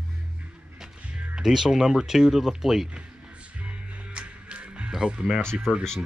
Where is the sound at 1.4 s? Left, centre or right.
Centre.